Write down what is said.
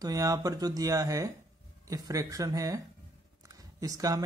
तो यहाँ पर जो दिया है ये फ्रैक्शन है, इसका हमें।